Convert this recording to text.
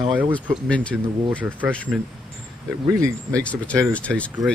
Now I always put mint in the water, fresh mint. It really makes the potatoes taste great.